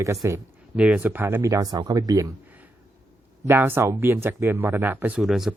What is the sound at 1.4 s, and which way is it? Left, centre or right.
Speech, right.